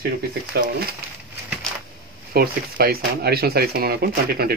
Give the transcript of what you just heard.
Rupees extra வரும். 4657. Additional sarees ஒன்று இருக்கும். 20 20.